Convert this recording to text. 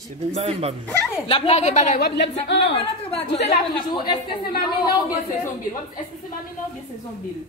L ap lage bagay, w ap di, an, ou te la toujou, èske se Mamina oubyen se zonbi l? W ap di, èske se Mamina oubyen se zonbi l?